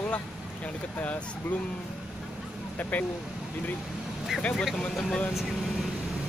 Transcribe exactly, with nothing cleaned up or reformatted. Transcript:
Lah yang deket uh, sebelum T P U Lindri. Oke, buat teman-teman.